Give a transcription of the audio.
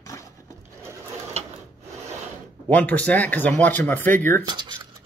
1% because I'm watching my figure.